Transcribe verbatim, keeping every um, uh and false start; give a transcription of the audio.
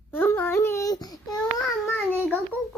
Mama, mama.